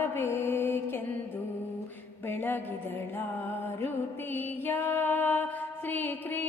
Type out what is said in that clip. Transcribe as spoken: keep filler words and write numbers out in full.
ಬೆಳಗಿದಳಾರುತಿಯ Shri.